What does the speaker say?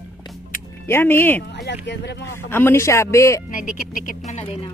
Yummy. Amo ni siya, abi. Nadikit-dikit man na din.